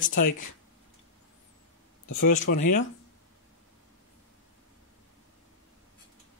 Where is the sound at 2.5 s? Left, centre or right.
Left.